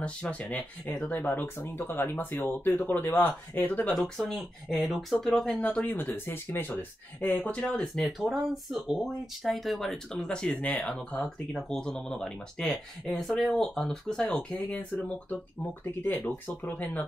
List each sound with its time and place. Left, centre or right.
0.0 s speech: centre
4.2 s speech: centre
5.9 s speech: left
7.6 s speech: centre
16.7 s speech: left